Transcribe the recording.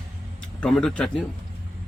টমেটোর চাটনি।